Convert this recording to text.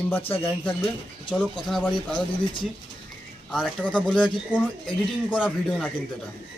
ডিম বাচ্চা গ্যারান্টি থাকবে। চলো কথা না বাড়িয়ে পায়রা দিয়ে দিচ্ছি। আর একটা কথা বলে রাখি, কোনো এডিটিং করা ভিডিও না কিন্তু এটা।